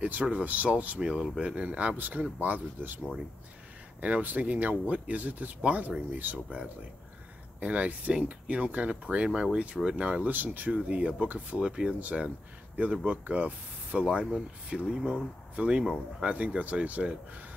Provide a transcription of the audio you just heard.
It sort of assaults me a little bit, and I was kind of bothered this morning. And I was thinking, now what is it that's bothering me so badly? And I think, you know, kind of praying my way through it. Now I listened to the book of Philippians and the other book, Philemon, I think that's how you say it.